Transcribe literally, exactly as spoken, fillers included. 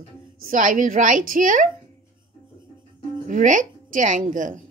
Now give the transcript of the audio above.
So I will write here rectangle.